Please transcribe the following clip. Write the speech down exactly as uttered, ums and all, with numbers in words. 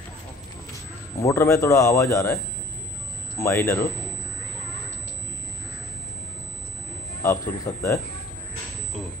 Motor में थोड़ा आवाज़ आ रहा है माइनर, आप सुन सकते हैं।